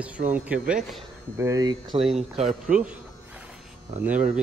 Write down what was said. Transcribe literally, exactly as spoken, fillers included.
It's from Quebec, very clean car proof. I've never been.